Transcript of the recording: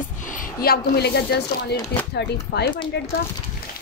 ये आपको मिलेगा just only rupees 3500 का।